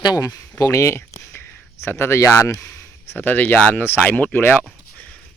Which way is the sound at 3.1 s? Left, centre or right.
Left.